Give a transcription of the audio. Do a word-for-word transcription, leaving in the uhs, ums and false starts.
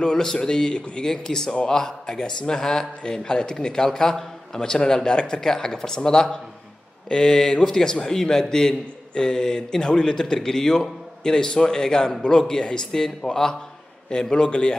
La socday ku-xigeenkiisa oo ah agaasimaha maxaa la technicalka ama general directorka xagga farsamada. Wafdigaas waxay u yimaadeen in hawlihii la dardargeliyo, inay soo eegaan bloggii ay haysteen oo ah blogga la.